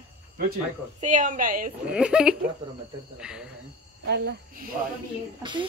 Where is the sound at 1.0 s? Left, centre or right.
Right.